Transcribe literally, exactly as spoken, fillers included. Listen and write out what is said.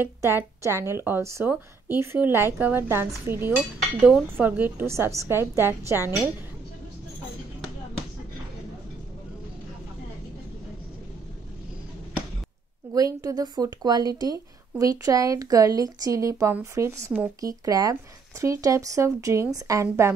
That channel also. If you like our dance video, don't forget to subscribe that channel. Going to the food quality, we tried garlic chili pomfret, smoky crab, three types of drinks and bamboo.